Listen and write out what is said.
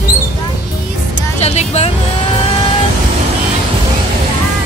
Guys, cantik banget.